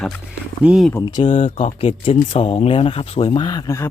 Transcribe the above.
ครับ นี่ผมเจอเกาะเกร็ด Gen 2แล้วนะครับ สวยมากนะครับ